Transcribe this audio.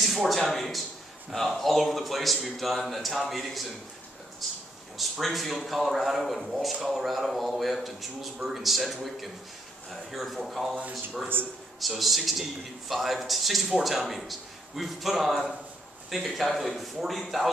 64 town meetings all over the place. We've done town meetings in Springfield, Colorado, and Walsh, Colorado, all the way up to Julesburg and Sedgwick, and here in Fort Collins, Berthoud. So 64 town meetings. We've put on, I think I calculated 40,000.